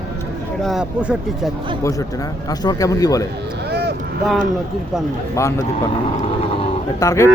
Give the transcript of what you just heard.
এটা 65 চাচ্ছি। 65 না? কাস্টমার কেমন কি বলে? 52, 53। 52, 53। টার্গেট?